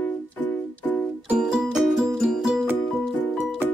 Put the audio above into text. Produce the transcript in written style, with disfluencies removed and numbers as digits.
(no speech)